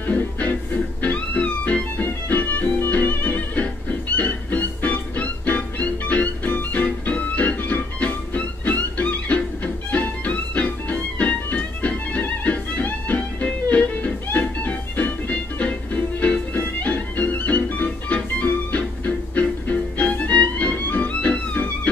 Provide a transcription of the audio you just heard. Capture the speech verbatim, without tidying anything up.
(no speech)